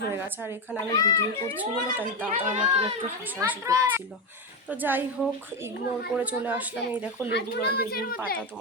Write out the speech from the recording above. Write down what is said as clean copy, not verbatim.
হয়ে গেছে। আর এখানে আমি ভিডিও করছি বলে তাই দাদা আমাকে একটু হাসাহাসি করছিল। তো যাই হোক, ইগনোর করে চলে আসলাম। এই দেখো লেবুর পাতা।